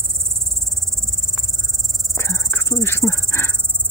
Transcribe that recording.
Так, слышно.